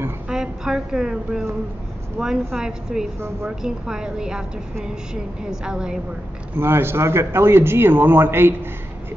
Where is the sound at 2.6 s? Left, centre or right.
Centre.